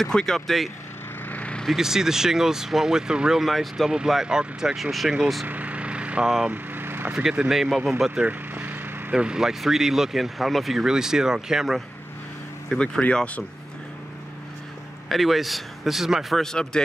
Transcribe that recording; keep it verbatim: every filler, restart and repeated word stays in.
A quick update. You can see the shingles went with the real nice double black architectural shingles. Um, I forget the name of them, but they're, they're like three D looking. I don't know if you can really see it on camera. They look pretty awesome. Anyways, this is my first update.